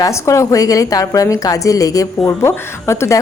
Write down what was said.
Brush করা হয়ে গেলেই তারপর আমি কাজে লেগে পড়বো। তো।